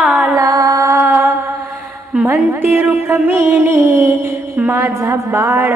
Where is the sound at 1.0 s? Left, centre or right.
Right.